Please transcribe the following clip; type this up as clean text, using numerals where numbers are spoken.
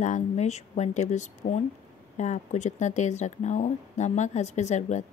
लाल मिर्च 1 टेबलस्पून, या आपको जितना तेज़ रखना हो, नमक हस्ब ज़रूरत।